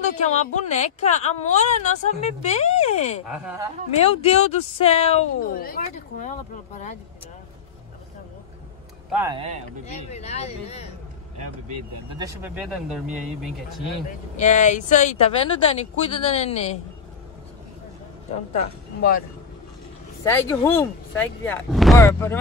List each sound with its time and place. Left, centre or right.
0.2 s a woman's voice: left
3.3 s speech: centre
4.2 s a woman's voice: left
9.1 s speech: centre
9.8 s a woman's voice: left
12.2 s speech: centre
14.3 s a woman's voice: left
18.9 s a woman's voice: left
20.2 s speech: centre